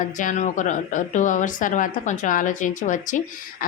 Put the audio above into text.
మధ్యాహ్నం ఒక 2 అవర్స్ తర్వాత కొంచెం ఆలోచించి వచ్చి.